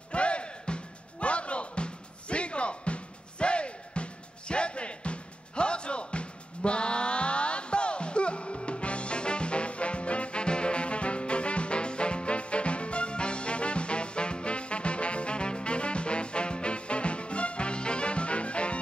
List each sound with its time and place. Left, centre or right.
0.1 s music: left